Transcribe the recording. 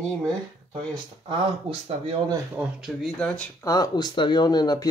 To jest A ustawione, o, czy widać? A ustawione na